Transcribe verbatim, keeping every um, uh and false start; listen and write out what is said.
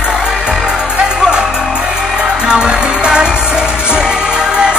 And what? Now everybody say J L S.